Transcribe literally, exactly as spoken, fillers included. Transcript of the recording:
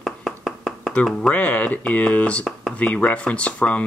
The red is the reference from